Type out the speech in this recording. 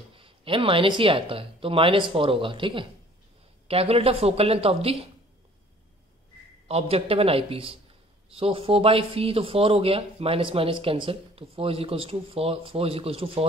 M minus ही आता है तो -4 होगा, ठीक है। Calculate the focal length of the objective and eyepiece. So 4 by phi तो 4 हो गया, minus minus cancel, तो 4 is equals to 4, 4 is equals to 4।